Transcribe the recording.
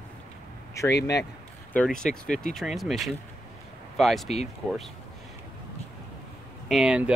Tremec 3650 transmission, 5-speed, of course. And